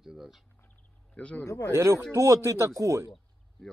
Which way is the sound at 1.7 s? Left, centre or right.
Right.